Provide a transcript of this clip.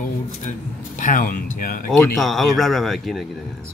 Old pound, yeah. A guinea, Old pound. Oh, yeah. Right, Guinea, Guinea.